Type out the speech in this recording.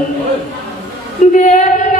Việt.